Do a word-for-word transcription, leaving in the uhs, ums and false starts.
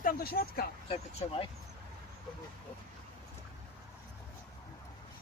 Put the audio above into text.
Tam do środka. Czekaj, trzymaj.